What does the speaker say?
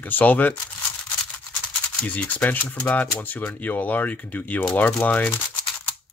You can solve it. Easy expansion from that. Once you learn EOLR, you can do EOLR blind.